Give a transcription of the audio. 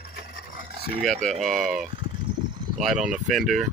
See, we got the light on the fender.